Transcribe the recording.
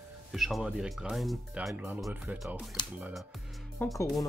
Wir schauen mal direkt rein. Der ein oder andere hört vielleicht auch, ich bin leider von Corona.